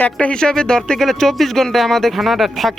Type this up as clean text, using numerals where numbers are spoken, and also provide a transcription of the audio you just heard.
একটা হিসাবে ধরতে গেলে 24 ঘন্টায় আমাদের খানাটা থাকে।